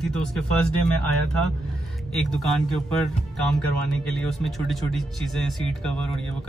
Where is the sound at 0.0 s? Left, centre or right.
Centre.